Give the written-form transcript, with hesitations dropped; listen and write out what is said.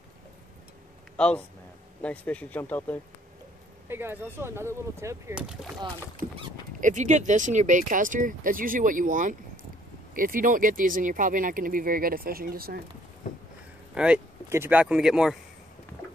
That was nice fish that jumped out there. Hey guys, also another little tip here. If you get this in your bait caster, that's usually what you want. If you don't get these, then you're probably not going to be very good at fishing, just saying. All right, get you back when we get more.